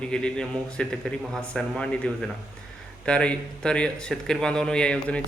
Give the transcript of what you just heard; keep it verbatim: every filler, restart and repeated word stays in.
गेलेली नमो शेतकरी महासन्मान निधी योजना. तर तर शेतकरी बांधवांनो, या योजनेची.